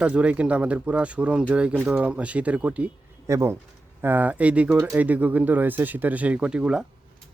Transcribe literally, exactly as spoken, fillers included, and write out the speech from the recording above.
জুড়েই কিন্তু আমাদের পুরো শোরুম জুড়েই কিন্তু শীতের কোটি এবং এই দিকেও এই দিকেও কিন্তু রয়েছে শীতের সেই কোটিগুলা।